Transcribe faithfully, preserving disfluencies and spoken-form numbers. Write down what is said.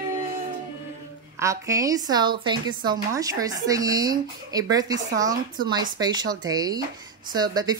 Okay, so thank you so much for singing a birthday song to my special day. So, but before